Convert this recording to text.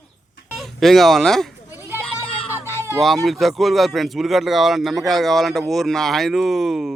ఏం కావాలన్నా? వీళ్ళు తక్కువలు కాదు ఫ్రెండ్స్. ఉల్లిగడ్డలు కావాలంటే, నిమ్మకాయలు కావాలంటే ఊరు నా ఆయన.